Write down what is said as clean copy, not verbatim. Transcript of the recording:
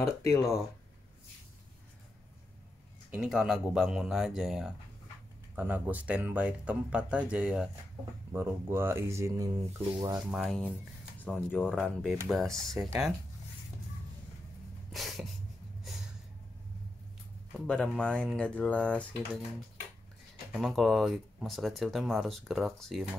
Ngerti loh. Ini karena gue bangun aja ya, karena gue standby di tempat aja ya, baru gue izinin keluar main selonjoran bebas ya kan. Pada main nggak jelas gitu kan. Emang kalau masa kecil tuh emang harus gerak sih emang.